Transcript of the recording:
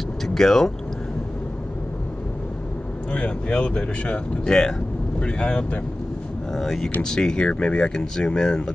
to go. Oh yeah, the elevator shaft is pretty high up there. You can see here, maybe I can zoom in.